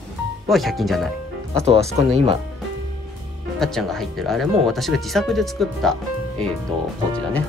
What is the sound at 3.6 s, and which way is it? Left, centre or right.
Speech, centre.